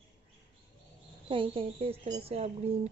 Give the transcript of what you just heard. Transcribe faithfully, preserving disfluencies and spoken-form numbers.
कहीं कहीं पे इस तरह से आप ग्रीन।